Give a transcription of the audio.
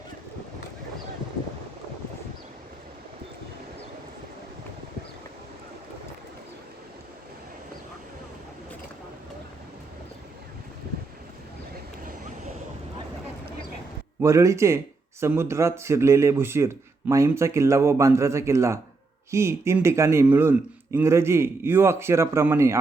वरळीचे समुद्रात शिरलेले भुशीर, माहीमचा किल्ला व बांद्राचा किल्ला ही तीन ठिकाणे मिळून इंग्रजी यू अक्षराप्रमाणे.